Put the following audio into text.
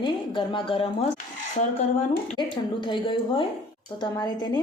ગરમા ગરમ જ સર્વ કરવાનું. ઠંડુ થઈ ગયું હોય તો તમારે તેને.